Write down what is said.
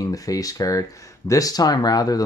The face card. This time, rather than